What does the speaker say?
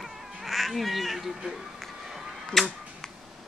You pretty boy.